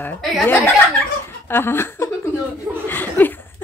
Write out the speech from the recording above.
Bien. Ajá.